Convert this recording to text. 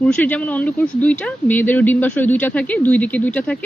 পুরুষের যেমন অন্ডকোষ দুইটা, মেয়েদেরও ডিম্বাশয় দুইটা থাকে, দুই দিকে দুইটা থাকে।